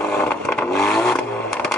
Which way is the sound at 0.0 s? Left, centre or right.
Centre.